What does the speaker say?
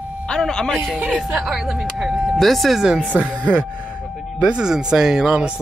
I don't know. I might change it. All right, let me drive it. This is insane. This is insane, honestly.